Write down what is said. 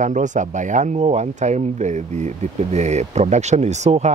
Avocados are biannual. One time the production is so high.